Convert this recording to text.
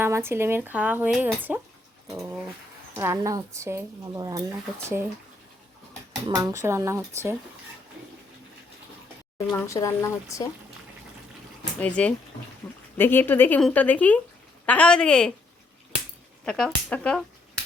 আমার ছেলে মেয়ের খাওয়া হয়ে গেছে, তো রান্না হচ্ছে, আমার রান্না হচ্ছে, মাংস রান্না হচ্ছে, মাংস রান্না হচ্ছে। ওই যে দেখি, একটু দেখি মুখটা দেখি, তাকাও এদিকে, তাকাও তাকাও।